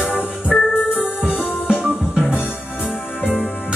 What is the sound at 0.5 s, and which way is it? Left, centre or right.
Keyboard, centre.